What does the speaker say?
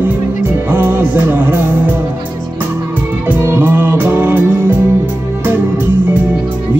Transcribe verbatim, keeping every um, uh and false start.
Házela hrát, mávání perutí.